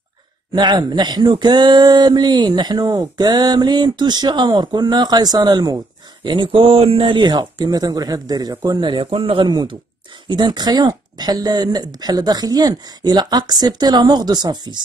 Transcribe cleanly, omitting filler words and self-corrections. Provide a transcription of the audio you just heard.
نعم، نحن كاملين touchés à mort، كنا قيصنا الموت، يعني كنا ليها كما تنقول حنا بالدارجة، كنا ليها، كنا غنموتوا. إذا Créon بحال داخليا il a accepté la mort de son fils.